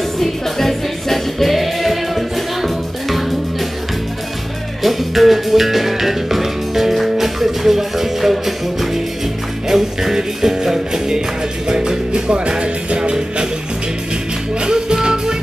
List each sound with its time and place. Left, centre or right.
0.2 s music: centre
4.8 s music: centre; by 12.0 s right
12.1 s music: right
14.6 s music: right